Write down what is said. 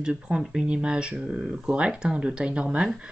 De prendre une image correcte, hein, de taille normale.